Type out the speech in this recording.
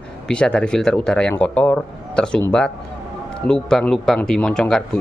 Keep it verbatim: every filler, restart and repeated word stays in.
Bisa dari filter udara yang kotor, tersumbat, lubang-lubang di moncong karbu.